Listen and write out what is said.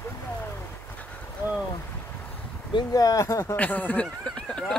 Oh. Binga.